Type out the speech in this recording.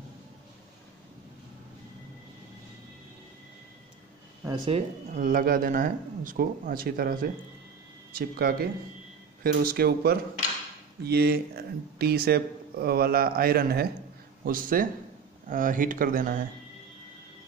ऐसे लगा देना है उसको अच्छी तरह से चिपका के। फिर उसके ऊपर ये टी शेप वाला आयरन है उससे हीट कर देना है।